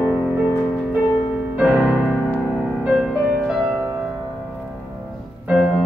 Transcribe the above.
(no speech)